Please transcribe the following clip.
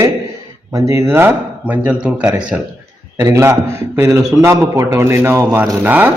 மஞ்சள், இதுதான் மஞ்சள் தூள் கரைசல். சரிங்களா? இப்போ இதில் சுண்ணாம்பு போட்ட உடனே என்ன மாறுதுன்னா